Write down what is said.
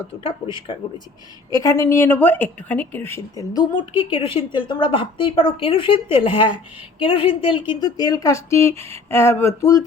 কতটা পরিষ্কার করেছি। এখানে নিয়ে নেবো একটুখানি কেরোসিন তেল, দু মুটকি কেরোসিন তেল। তোমরা ভাবতেই পারো কেরোসিন তেল, হ্যাঁ কেরোসিন তেল কিন্তু তেল কাজটি তুলতে।